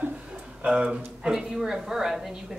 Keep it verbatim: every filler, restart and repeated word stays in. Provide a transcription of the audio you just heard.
Um, And if you were a borough, then you could